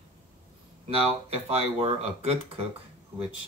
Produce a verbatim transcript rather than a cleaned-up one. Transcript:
Now, if I were a good cook, which